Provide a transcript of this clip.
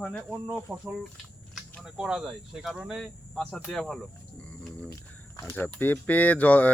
ওখানে অন্য ফসল মানে করা যায়, সে কারণে আছাড় দেওয়া ভালো। আচ্ছা, পেঁপে।